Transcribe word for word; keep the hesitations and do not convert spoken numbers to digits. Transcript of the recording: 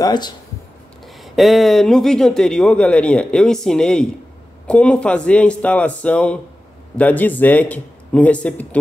É, no vídeo anterior, galerinha, eu ensinei como fazer a instalação da D S E C no receptor.